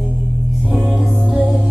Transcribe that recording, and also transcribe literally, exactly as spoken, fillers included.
Here to stay.